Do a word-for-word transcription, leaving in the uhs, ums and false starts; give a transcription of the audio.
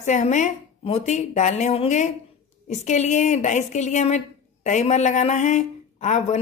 से हमें मोती डालने होंगे। इसके लिए डाइस के लिए हमें टाइमर लगाना है। आप वन।